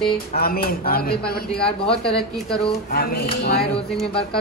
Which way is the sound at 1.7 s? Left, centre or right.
Centre.